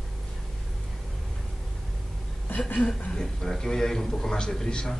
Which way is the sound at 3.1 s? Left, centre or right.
Centre.